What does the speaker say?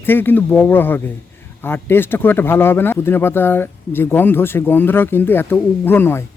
থেকে কিন্তু বড় বড় হবে আর টেস্টটা খুব একটা ভালো হবে না। পুদিনা পাতার যে গন্ধ, সেই গন্ধটাও কিন্তু এত উগ্র নয়।